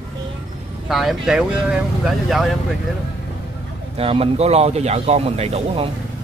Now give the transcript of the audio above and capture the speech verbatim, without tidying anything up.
Xài em chịu chứ em không để cho vợ em thì vậy đó. À, mình có lo cho vợ con mình đầy đủ không?